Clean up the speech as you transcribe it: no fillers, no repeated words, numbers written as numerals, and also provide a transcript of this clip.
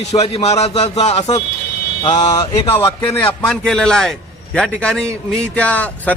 शिवाजी महाराजांचा असंच एका वाक्याने अपमान केलेला आहे. या ठिकाणी मी त्या.